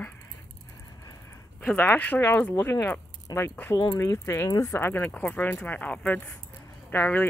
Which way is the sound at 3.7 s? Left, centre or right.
Left.